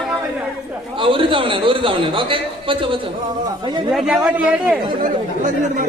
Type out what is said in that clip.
ഒരു തവണ, ഒരു തവണ. ഓക്കെ, പച്ചോ പച്ചോ.